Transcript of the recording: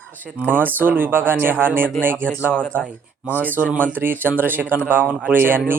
महसूल विभागाने हा निर्णय घेतला होता. महसूल मंत्री चंद्रशेखर बावनकुळे यांनी.